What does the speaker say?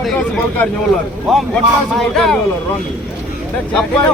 Bolkar nyollar. Wrong.